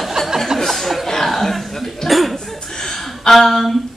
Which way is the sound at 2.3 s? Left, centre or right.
Centre.